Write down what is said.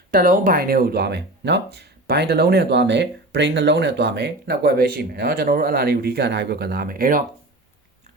တစ်လုံးဘိုင်နဲ့ကိုသွားမယ်နော်ဘိုင်တစ်လုံးနဲ့သွားမယ် brain နှလုံးနဲ့သွားမယ်နှစ်ကွက်ပဲရှိမယ်နော်ကျွန်တော်တို့အဲ့လာလေးကိုဒီကထားပြီးတော့ကစားမယ်အဲ့တော့။